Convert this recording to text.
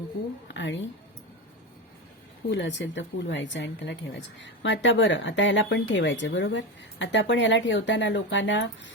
कुंकू आणि फूल असेल तर फूल व्हायचं आणि त्याला ठेवायचं. मग आता बरं, आता ह्याला पण ठेवायचं, बरोबर. आता आपण ह्याला ठेवताना लोकांना.